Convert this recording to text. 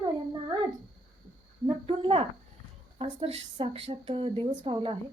यांना आज नकटूनला आज तर साक्षात देवच पावला आहे.